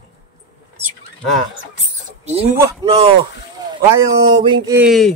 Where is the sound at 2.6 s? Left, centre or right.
Centre.